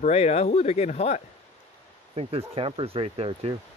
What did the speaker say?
Bright, huh? Ooh, they're getting hot. I think there's campers right there too.